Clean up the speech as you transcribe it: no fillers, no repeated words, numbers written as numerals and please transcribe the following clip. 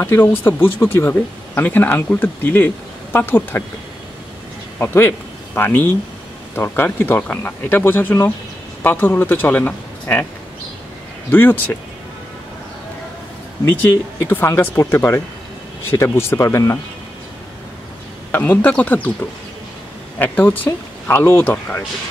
মাটির অবস্থা বুঝবো কিভাবে? আমি এখানে আঙ্গুলটা দিলে পাথর থাকবে, অতএব পানি দরকার কি দরকার না এটা বোঝার জন্য পাথর হলে তো চলে না। এক। দুই হচ্ছে নিচে একটু ফাঙ্গাস পড়তে পারে, সেটা বুঝতে পারবেন না। মোদ্দা কথা দুটো, একটা হচ্ছে আলো দরকার।